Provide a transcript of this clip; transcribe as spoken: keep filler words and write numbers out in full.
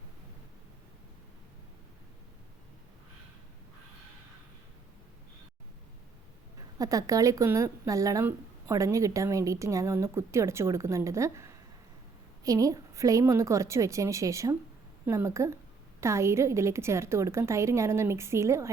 ആ തക്കാളിക്കൊന്ന് നല്ലോണം ഉടഞ്ഞു കിട്ടാൻ വേണ്ടിയിട്ട് ഞാനൊന്ന് കുത്തി ഉടച്ചു കൊടുക്കുന്നുണ്ടത്. ഇനി ഫ്ലെയിം ഒന്ന് കുറച്ച് വെച്ചതിന് ശേഷം നമുക്ക് തൈര് ഇതിലേക്ക് ചേർത്ത് കൊടുക്കാം. തൈര് ഞാനൊന്ന് മിക്സിയിൽ